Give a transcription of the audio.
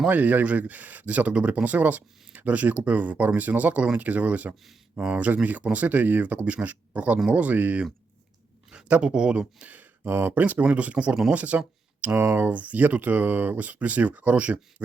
Немає. Я їх вже десяток добре поносив раз. До речі, їх купив пару місяців назад, коли вони тільки з'явилися. Вже зміг їх поносити і в таку більш-менш прохладну морози, і теплу погоду. В принципі, вони досить комфортно носяться. Є тут ось плюсів хороші.